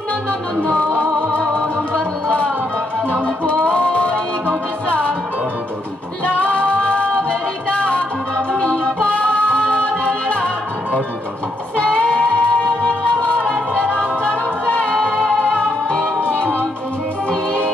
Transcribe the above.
No, no, no, no, non parlare, non puoi confessare. La verità mi fa delirare. Se nell'amore speranza non c'è, vincimi, sì.